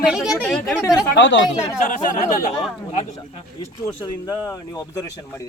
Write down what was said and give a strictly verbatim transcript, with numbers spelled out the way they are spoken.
ಬೆಳಿಗ್ಗೆಯಿಂದ ಈ ಕಡೆ ಬರಕ್ ಹೌದೌದು. ಇಲ್ಲ ನಾವು. ಇಷ್ಟು ವರ್ಷದಿಂದ ನೀವು ಅಬ್ಸರ್ವೇಷನ್ ಮಾಡಿದ್ದೀರಿ.